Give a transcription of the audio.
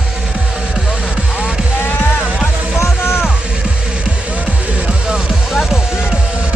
Barcelona. Oh yeah, Barcelona.